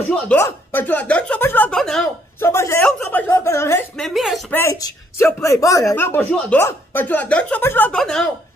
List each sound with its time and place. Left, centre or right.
0.3 s speech: centre
1.4 s speech: left
1.7 s a woman's voice: centre
2.4 s speech: left
3.1 s speech: left
3.4 s speech: left
4.0 s speech: centre
4.5 s speech: left
5.2 s a man's voice: left
5.9 s speech: left
7.6 s speech: left
7.9 s a woman's voice: centre